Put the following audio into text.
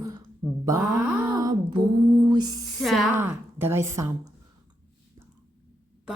Бабуся. Давай сам.